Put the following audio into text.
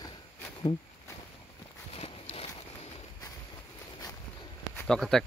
Tu kita.